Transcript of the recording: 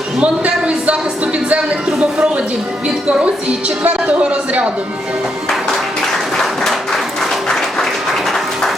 Монтеру із захисту підземних трубопроводів від корозії 4-го розряду.